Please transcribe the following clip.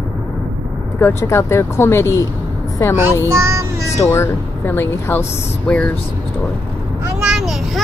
To go check out their Komehri family store, family house wares store.